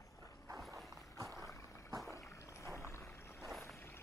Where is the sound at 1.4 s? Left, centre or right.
Left.